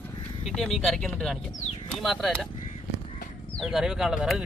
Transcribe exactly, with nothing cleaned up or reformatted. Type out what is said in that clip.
കിട്ടിയ മീൻ കറിക്ക് എന്നിട്ട് കാണിക്കാം. മീൻ മാത്രമല്ല, അത് കറി വെക്കാനുള്ള വിറക്.